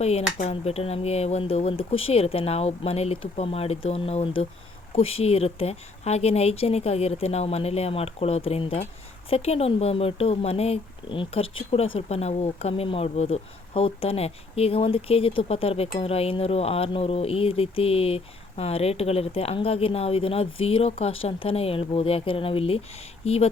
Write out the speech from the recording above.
ಏನಪ್ಪ ಅಂದ್ಬಿಟ್ರೆ ನಮಗೆ ಒಂದು ಒಂದು ಖುಷಿ ಇರುತ್ತೆ, ನಾವು ಮನೇಲಿ ತುಪ್ಪ ಮಾಡಿದ್ದು ಅನ್ನೋ ಒಂದು ಖುಷಿ ಇರುತ್ತೆ. ಹಾಗೆಯೇ ಹೈಜೆನಿಕ್ ಆಗಿರುತ್ತೆ ನಾವು ಮನೇಲೇ ಮಾಡ್ಕೊಳ್ಳೋದ್ರಿಂದ. ಸೆಕೆಂಡ್ ಒಂದು ಬಂದ್ಬಿಟ್ಟು ಮನೆ ಖರ್ಚು ಕೂಡ ಸ್ವಲ್ಪ ನಾವು ಕಮ್ಮಿ ಮಾಡ್ಬೋದು, ಹೌದು ತಾನೇ? ಈಗ 1 ಕೆಜಿ ತುಪ್ಪ ತರಬೇಕು ಅಂದರೆ 500, 600 ಈ ರೀತಿ ರೇಟ್ಗಳಿರುತ್ತೆ. ಹಂಗಾಗಿ ನಾವು ಇದನ್ನು ಝೀರೋ ಕಾಸ್ಟ್ ಅಂತಲೇ ಹೇಳ್ಬೋದು. ಯಾಕೆಂದರೆ ನಾವಿಲ್ಲಿ ಇವತ್ತು.